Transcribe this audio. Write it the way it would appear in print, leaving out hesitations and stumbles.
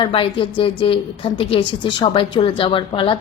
বাড়িতে যে যে এখান থেকে এসেছে সবাই চলে যাওয়ার পালা।